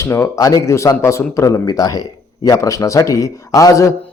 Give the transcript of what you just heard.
अनेक दिवसांपासून प्रलंबित आहे. या प्रश्नासाठी आज.